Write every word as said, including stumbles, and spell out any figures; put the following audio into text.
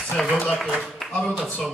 Sounds like that, I wrote that song.